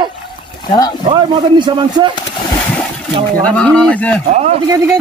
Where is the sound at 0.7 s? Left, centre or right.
Centre.